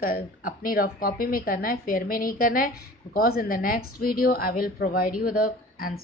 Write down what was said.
अपनी rough copy में करना है, फेयर में नहीं करना है, because in the next video I will provide you the answer.